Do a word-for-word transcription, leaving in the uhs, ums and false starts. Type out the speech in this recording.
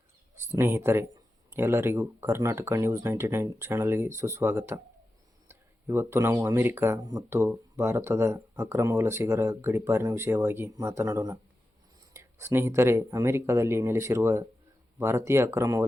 ಸ್ನೇಹಿತರೆ, ಎಲ್ಲರಿಗೂ Karnataka news ninety nine ಚಾನಲ್ಗೆ ಸುಸ್ವಾಗತ. ಇವತ್ತು ನಾವು ಅಮೆರಿಕ ಮತ್ತು ಭಾರತದ ಅಕ್ರಮ ವಲಸಿಗರ ಗಡಿಪಾರಿನ ವಿಷಯವಾಗಿ ಮಾತನಾಡೋಣ. ಸ್ನೇಹಿತರೆ, ಅಮೆರಿಕದಲ್ಲಿ ನೆಲೆಸಿರುವ ಭಾರತೀಯ ಅಕ್ರಮ.